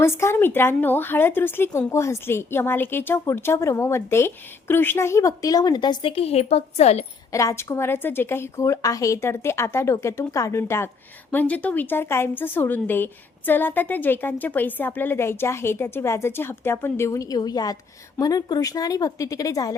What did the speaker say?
नमस्कार मित्रांनो, हळद रुसली कुंकू हसली या मालिकेच्या पुढच्या प्रोमोमध्ये कृष्णा ही भक्तीला म्हणत असते की हे बघ, चल, राजकुमाराचं जे काही खूळ आहे तर ते आता डोक्यातून काढून टाक, म्हणजे तो विचार कायमचा सोडून दे. चल आता त्या जयकांचे पैसे आपल्याला द्यायचे आहे, त्याचे व्याजाचे हप्ते आपण देऊन येऊयात. म्हणून कृष्णा आणि भक्ती तिकडे जायला.